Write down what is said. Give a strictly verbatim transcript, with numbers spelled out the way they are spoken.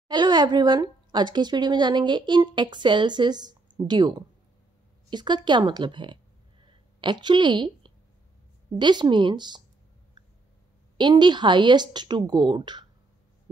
Hello everyone, आज के इस वीडियो में जानेंगे इन एक्सेल्सिस डियो इसका क्या मतलब है। Actually this means in the highest to God.